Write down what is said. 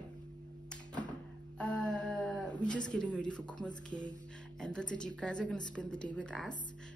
We're just getting ready for Khumo's gig, and that's it. You guys are gonna spend the day with us.